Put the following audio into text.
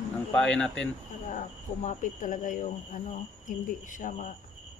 Ang pain natin. Para kumapit talaga yung ano, hindi siya.